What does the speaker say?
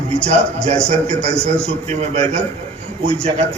বিচার জয়সন কে তৈসন সুট্টি মে बैगন, ওই জায়গাতে।